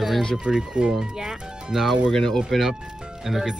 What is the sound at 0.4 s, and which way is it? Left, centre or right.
Speech, right.